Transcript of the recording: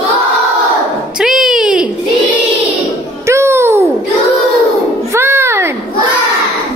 4, 3, 3, 2, 2, 1. 1.